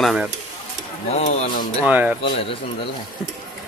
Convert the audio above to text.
बनाऊँ यार। मोमो बनाउनु। अँ यार। कसलाई रोशन दालाई?